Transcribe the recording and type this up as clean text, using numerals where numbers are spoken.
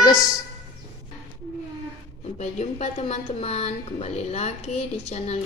Guys. Sampai jumpa teman-teman, kembali lagi di channel.